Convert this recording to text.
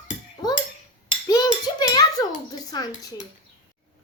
O benimki beyaz oldu sanki.